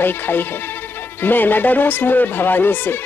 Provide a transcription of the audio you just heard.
खाई है। मैं न डरूं उस मुए भवानी से।